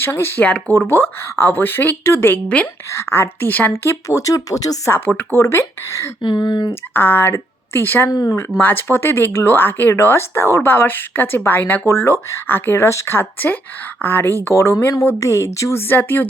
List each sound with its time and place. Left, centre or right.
0.0 s speech: left
3.7 s speech: left
4.9 s speech: left
5.4 s speech: left
6.2 s speech: left
6.9 s speech: left
8.1 s speech: left
8.6 s speech: left
15.9 s speech: left